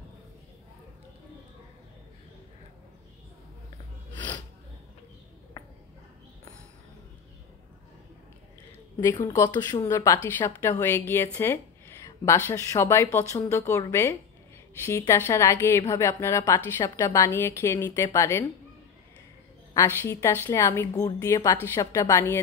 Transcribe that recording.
দেখুন কত সুন্দর পাটিসাপটা হয়ে গিয়েছে, বাসার সবাই পছন্দ করবে। শীত আসার আগে এভাবে আপনারা পাটিসাপটা বানিয়ে খেয়ে নিতে পারেন। আর শীত আসলে আমি গুড় দিয়ে পাটিসাপটা বানিয়ে